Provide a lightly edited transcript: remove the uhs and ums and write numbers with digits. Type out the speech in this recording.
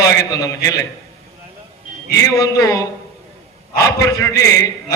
ಆಗಿತ್ತು ನಮ್ಮ ಜಿಲ್ಲೆ. ಈ ಒಂದು ಆಪರ್ಚುನಿಟಿ.